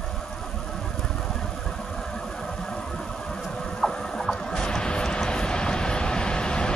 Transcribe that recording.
(no speech)